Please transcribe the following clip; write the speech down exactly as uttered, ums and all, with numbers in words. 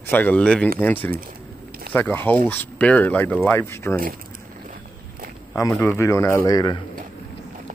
It's like a living entity. It's like a whole spirit, like the life stream. I'm gonna do a video on that later.